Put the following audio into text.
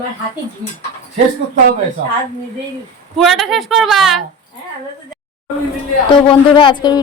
শেষ করতে হবে সব। পুরাটা শেষ করবা। তো বন্ধুরা, আজকের।